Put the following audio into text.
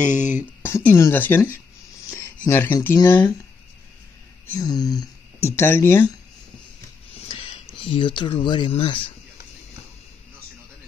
Inundaciones en Argentina, en Italia y otros lugares más.